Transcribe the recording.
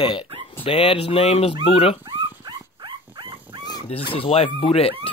Dad's name is Buddha. This is his wife, Buddette.